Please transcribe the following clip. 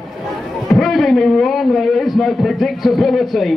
Proving me wrong, there is no predictability.